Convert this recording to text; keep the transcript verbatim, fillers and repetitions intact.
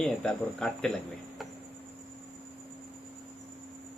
তারপর কাটতে লাগবে।